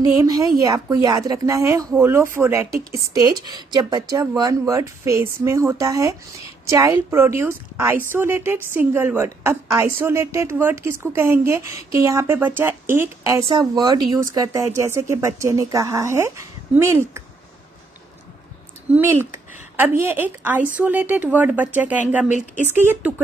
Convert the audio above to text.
Name है, ये आपको याद रखना है। होलोफोरेटिक स्टेज, जब बच्चा one word phase में होता है। Child produce isolated single word. अब आइसोलेटेड वर्ड किसको कहेंगे कि यहाँ पे बच्चा एक ऐसा वर्ड यूज करता है, जैसे कि बच्चे ने कहा है मिल्क, मिल्क। अब ये एक आइसोलेटेड वर्ड बच्चा कहेगा मिल्क, इसके ये टुकड़े।